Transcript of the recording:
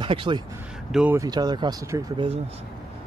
Actually duel with each other across the street for business.